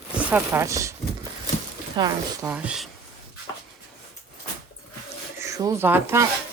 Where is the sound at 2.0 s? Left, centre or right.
Centre.